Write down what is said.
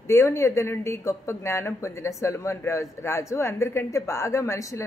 దేవుని యొద్ద నుండి గొప్ప జ్ఞానం పొందిన సొలొమోను రాజు అందరికంటే బాగా మనుషులను